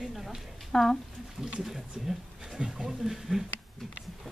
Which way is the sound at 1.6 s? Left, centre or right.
Centre.